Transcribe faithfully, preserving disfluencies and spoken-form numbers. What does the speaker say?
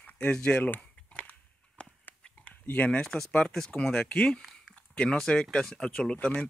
Es hielo. Y en estas partes como de aquí, que no se ve casi absolutamente.